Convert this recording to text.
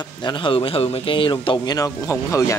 Nó hư mới hư mấy cái lung tung với nó cũng không hư nhà.